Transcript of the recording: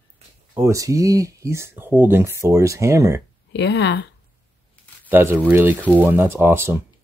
Oh, is he? He's holding Thor's hammer. Yeah. That's a really cool one. That's awesome.